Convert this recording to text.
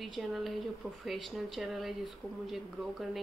Channel है जो professional channel है, जिसको मुझे ग्रो करने।